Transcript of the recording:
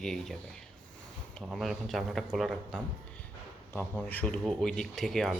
এই জায়গায়। তো আমরা যখন জানলাটা খোলা রাখতাম তখন শুধু ওই দিক থেকে আলো।